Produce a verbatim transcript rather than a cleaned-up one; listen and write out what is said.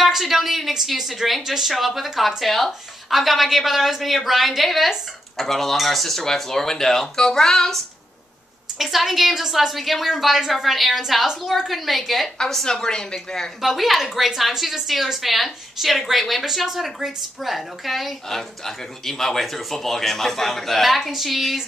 Actually don't need an excuse to drink. Just show up with a cocktail. I've got my gay brother husband here, Brian Davis. I brought along our sister wife, Laura Windell. Go Browns! Exciting games this last weekend. We were invited to our friend Erin's house. Laura couldn't make it. I was snowboarding in Big Bear. But we had a great time. She's a Steelers fan. She had a great win, but she also had a great spread, okay? I, I can eat my way through a football game. I'm fine with that. Mac and cheese,